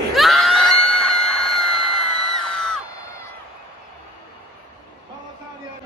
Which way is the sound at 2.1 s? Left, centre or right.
Right.